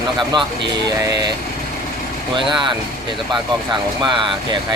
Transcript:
เนาะครับเนาะที่ให้ หน่วยงานเทศบาลคลองช้างออกมาแก้ไข